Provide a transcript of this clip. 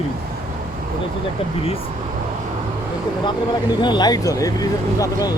এটা হচ্ছে যে একটা ব্রিজ। রাতের বেলা কিন্তু এখানে লাইট জ্বলে, এই ব্রিজের কিন্তু রাতের বেলা।